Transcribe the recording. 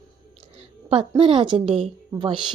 പത്മരാജന്റെ വശ്യ.